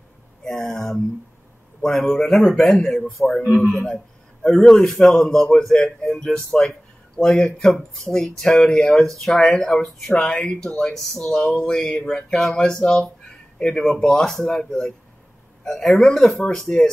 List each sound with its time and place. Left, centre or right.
0.4 s a man's voice: centre
10.0 s a man's voice: left; by 16.4 s centre